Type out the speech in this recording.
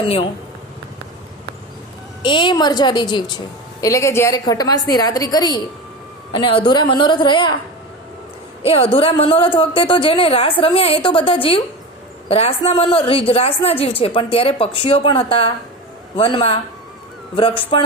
બન્યો એ મરજાદી જીવ છે. એટલે કે જ્યારે ખટમાસની રાત્રિ કરી અને અધૂરા મનોરથ રહ્યા, એ અધૂરા મનોરથ વખતે તો જેને રાસ રમ્યા એ તો બધા જીવ રાસના જીવ છે. પણ ત્યારે પક્ષીઓ પણ હતા વનમાં, વૃક્ષ પણ.